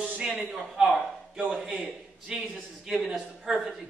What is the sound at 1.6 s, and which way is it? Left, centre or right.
A man's voice, right.